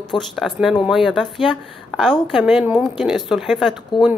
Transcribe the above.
بفرشة أسنان ومية دافية، أو كمان ممكن السلحفة تكون.